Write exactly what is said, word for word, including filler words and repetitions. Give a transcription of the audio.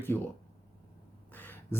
Тіло.